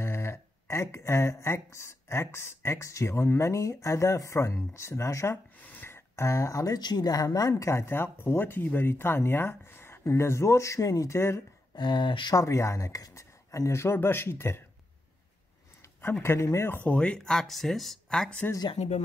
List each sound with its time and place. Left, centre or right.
0.0 s speech: left
5.6 s a sound: left
5.9 s speech: left
6.8 s speech: left
11.7 s speech: left
12.4 s speech: left
16.0 s speech: left
16.7 s speech: centre